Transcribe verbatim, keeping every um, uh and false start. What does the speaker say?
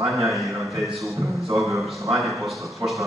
I ravnateljicu Uprave za odgoj i obrazovanje, poštovana.